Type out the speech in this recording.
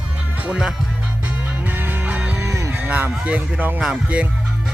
คุณนะ งามเจงพี่น้องงามเจง